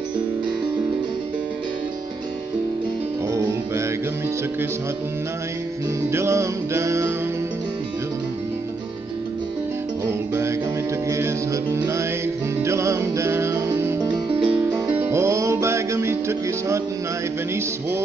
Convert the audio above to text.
Old Bagum, he took his hunting knife and dill 'em down, dill 'em. Old Bagum, he took his hunting knife and dill 'em down. Old Bagum, he took his hunting knife and he swore.